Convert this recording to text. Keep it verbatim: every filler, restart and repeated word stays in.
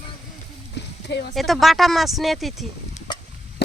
এ তো বাটা মাছ নিয়ে তিথি।